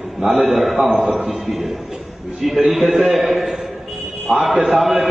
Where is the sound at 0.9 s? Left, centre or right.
Right.